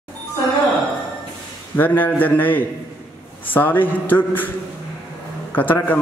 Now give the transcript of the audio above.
Vernel Derneği, Salih Türk Katarak.